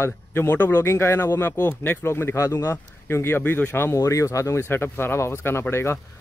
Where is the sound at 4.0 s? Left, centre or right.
Left.